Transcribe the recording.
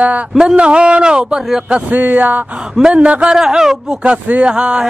Midna hoonow barriqa siiya, midna qaraxow buka siihaa.